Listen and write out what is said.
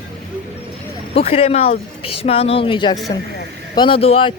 Bu kremi al, pişman olmayacaksın. Bana dua.